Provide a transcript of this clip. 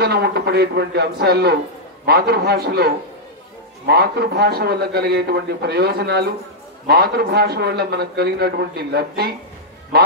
ఉట్టుపడేటువంటి అంశాల్లో మాతృభాష వల్ల కలిగేటువంటి ప్రయోజనాలు, మాతృభాష వల్ల మనకు కలిగినటువంటి లబ్ధి.